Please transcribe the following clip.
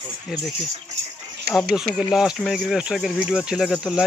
ये देखिए, आप दोस्तों को लास्ट में एक रिक्वेस्ट है, अगर वीडियो अच्छी लगे तो लाइक।